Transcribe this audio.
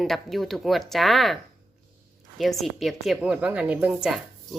W ทุกงวดจ้า เดี๋ยวสิเปรียบเทียบงวดว่างหันให้เบิ่งจ้ะ